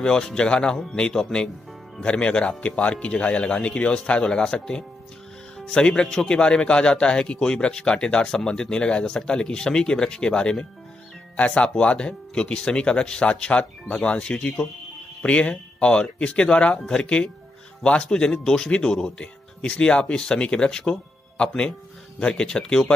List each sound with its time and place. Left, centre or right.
0.0 s speech: centre